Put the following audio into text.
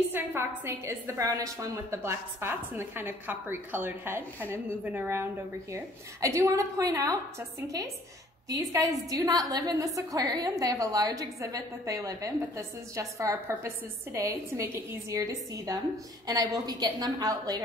Eastern foxsnake is the brownish one with the black spots and the kind of coppery colored head kind of moving around over here. I do want to point out, just in case, these guys do not live in this aquarium. They have a large exhibit that they live in, but this is just for our purposes today to make it easier to see them. And I will be getting them out later.